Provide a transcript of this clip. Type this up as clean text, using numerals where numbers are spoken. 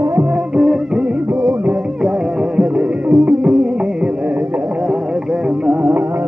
திரிகுணக்காரே நீரஜாசனா.